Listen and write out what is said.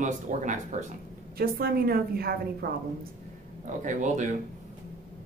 Most organized person. Just let me know if you have any problems. Okay, will do.